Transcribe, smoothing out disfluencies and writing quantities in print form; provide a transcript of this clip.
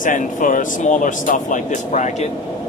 And for smaller stuff like this bracket.